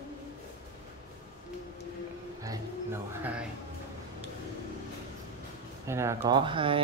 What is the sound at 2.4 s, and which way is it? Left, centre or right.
Music, centre.